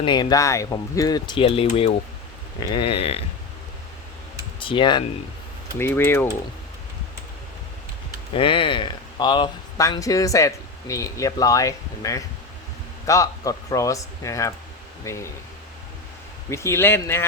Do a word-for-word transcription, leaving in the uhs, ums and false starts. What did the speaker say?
Name ได้ ผมชื่อเทียนรีวิว เทียนรีวิว เออพอตั้งชื่อเสร็จนี่เรียบร้อยเห็นไหม ก็กด close นะครับ นี่ วิธีเล่นนะฮะ